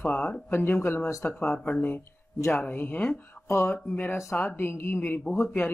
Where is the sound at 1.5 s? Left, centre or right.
Left.